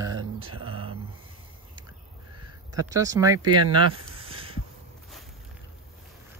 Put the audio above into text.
And that just might be enough.